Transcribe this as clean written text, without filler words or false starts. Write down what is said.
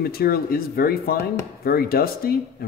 Material is very fine, very dusty, and